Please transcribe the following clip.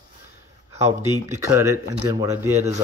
how deep to cut it. And then what I did is